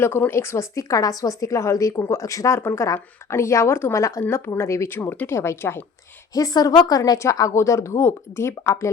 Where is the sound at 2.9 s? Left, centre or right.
Left.